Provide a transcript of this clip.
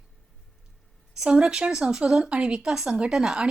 संरक्षण संशोधन आणि विकास संघटना आणि.